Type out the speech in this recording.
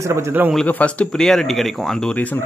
பட்சத்தில் உங்களுக்கு first priority கிடைக்கும். அந்த ஒரு ரீசன்.